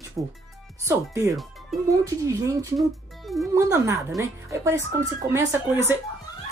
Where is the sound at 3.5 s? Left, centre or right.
Centre.